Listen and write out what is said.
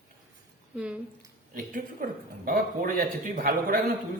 একটু একটু করে বাবা পড়ে যাচ্ছে, তুই ভালো করে এখন তুল।